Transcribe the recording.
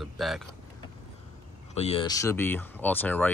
The back. But yeah, it should be alternating right.